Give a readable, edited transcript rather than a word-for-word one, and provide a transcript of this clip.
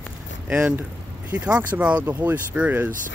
And he talks about the Holy Spirit as